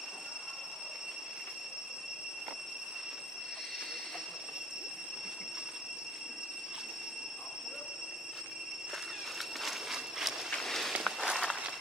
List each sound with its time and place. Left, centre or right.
9.6 s a sound: centre
10.5 s walk: centre
11.1 s walk: centre